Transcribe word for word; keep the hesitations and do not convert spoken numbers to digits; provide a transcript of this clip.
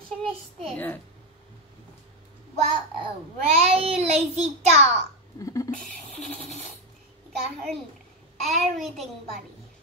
Finish this. Yeah. Well, a very lazy dog. You got her everything, buddy.